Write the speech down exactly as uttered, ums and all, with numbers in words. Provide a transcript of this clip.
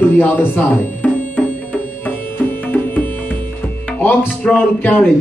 To the other side. Ox-drawn carriage.